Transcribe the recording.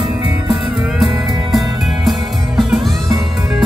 (no speech)